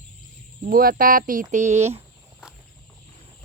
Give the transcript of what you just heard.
บัวตาตีตี